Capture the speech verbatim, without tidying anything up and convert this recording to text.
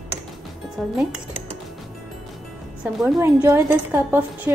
It's all mixed. So I'm going to enjoy this cup of chilled.